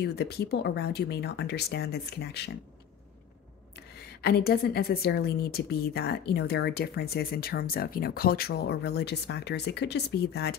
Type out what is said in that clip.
The people around you may not understand this connection. And it doesn't necessarily need to be that, there are differences in terms of, cultural or religious factors. It could just be that